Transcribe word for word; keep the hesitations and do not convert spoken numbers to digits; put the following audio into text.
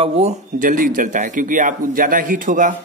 वो जल्दी जलता है, क्योंकि आप ज़्यादा हीट होगा।